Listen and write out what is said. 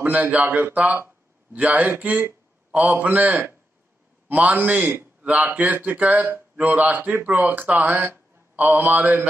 अपने जागरूकता जाहिर की और अपने माननीय राकेश टिकैत जो राष्ट्रीय प्रवक्ता हैं और हमारे।